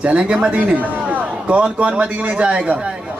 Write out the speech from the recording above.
चलेंगे मदीने? कौन कौन मदीने जाएगा?